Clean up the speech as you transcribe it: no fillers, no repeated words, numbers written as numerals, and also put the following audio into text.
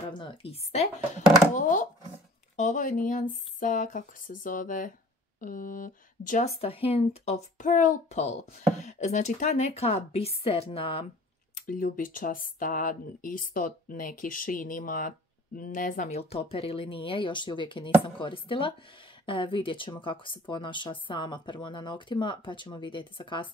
Ravno iste. Ovo je nijansa, kako se zove, Just a Hint of Purple. Znači ta neka biserna, ljubičasta, isto neki sheen ima, ne znam je li topper ili nije, još je uvijek je nisam koristila. Vidjet ćemo kako se ponaša sama prvo na noktima, pa ćemo vidjeti za kasnije.